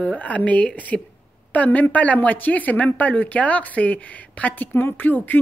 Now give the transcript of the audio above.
Ah mais c'est pas même pas la moitié, c'est même pas le quart, c'est pratiquement plus aucune.